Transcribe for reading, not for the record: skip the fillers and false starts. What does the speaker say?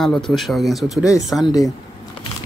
Lotto Show again. So today is Sunday.